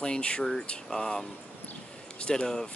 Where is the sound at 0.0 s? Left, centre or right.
Centre.